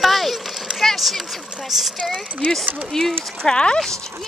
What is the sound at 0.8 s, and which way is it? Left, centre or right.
Speech, centre.